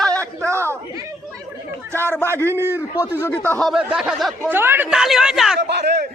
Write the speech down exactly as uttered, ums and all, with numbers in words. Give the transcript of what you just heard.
একটা চার বাঘিনীর প্রতিযোগিতা হবে, দেখা যাক কোন সবাই একটু তালি হয়ে যাক। পারে।